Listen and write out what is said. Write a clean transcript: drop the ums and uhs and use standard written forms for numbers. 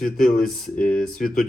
Світились світодіоди.